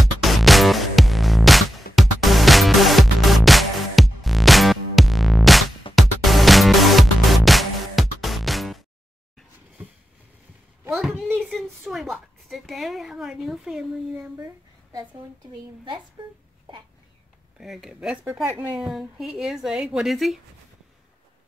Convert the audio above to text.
Welcome to Nathan's Toy Box. Today we have our new family member that's going to be Vesper Pac-Man. Very good. Vesper Pac-Man. He is a, what is he?